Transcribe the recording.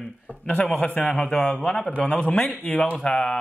No sé cómo gestionar el tema de aduana, pero te mandamos un mail y vamos a